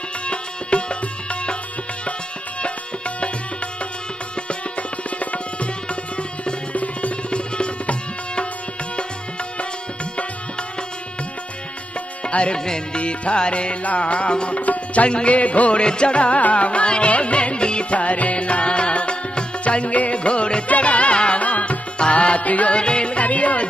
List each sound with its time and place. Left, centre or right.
0.3 s music: left
5.2 s tabla: left
6.7 s music: left
7.2 s music: left
12.3 s music: left
14.6 s tabla: left
15.0 s music: left
22.8 s music: left